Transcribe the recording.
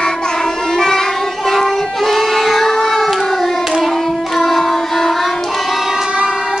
た開いて手を打って。